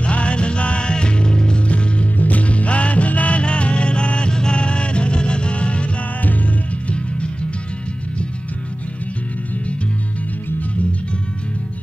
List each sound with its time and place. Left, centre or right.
0.0 s music: left
2.1 s music: left
4.3 s music: left
4.6 s music: left